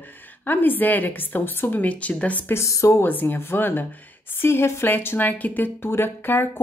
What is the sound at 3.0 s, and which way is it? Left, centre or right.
Speech, left.